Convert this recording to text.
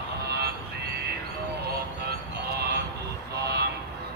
Dassī lokadhātu saṅkampi